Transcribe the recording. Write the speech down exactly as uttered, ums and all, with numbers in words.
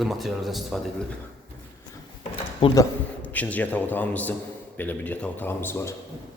Materiallardan istifadə edilib. Burada ikinci yataq otağımızdır. Belə bir yataq otağımız var.